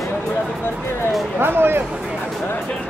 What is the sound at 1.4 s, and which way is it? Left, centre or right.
Speech, right.